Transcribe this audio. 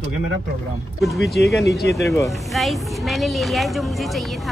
हो गया मेरा प्रोग्राम। कुछ भी चाहिए क्या नहीं चाहिए तेरे को? गाइस मैंने ले लिया है जो मुझे चाहिए था।